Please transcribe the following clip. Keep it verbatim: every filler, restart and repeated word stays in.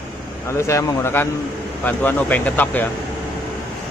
Lalu saya menggunakan bantuan obeng ketok ya.